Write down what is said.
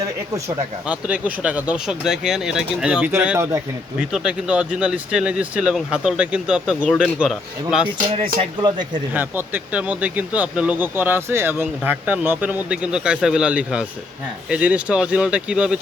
2100 টাকা। মাত্র 2100 টাকা। দর্শক দেখেন, এটা কিন্তু এই যে ভিতরেরটাও দেখেন একটু। ভিতরটা কিন্তু original stainless steel এবং হাতলটা কিন্তু আপনার গোল্ডেন করা। প্লাস এবং পিছনের এই সাইডগুলো দেখে দিবেন। হ্যাঁ, প্রত্যেকটার মধ্যে কিন্তু আপনার লোগো করা আছে এবং ঢাকটার নপের মধ্যে কিন্তু কাইসাভিলা লেখা আছে। হ্যাঁ। এই জিনিসটা অরিজিনালটা কিভাবে